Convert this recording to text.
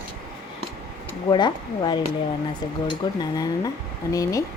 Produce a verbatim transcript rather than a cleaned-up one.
ગોળા વારી લેવાના છે, ગોળ ગોળ નાના નાના, અને એને.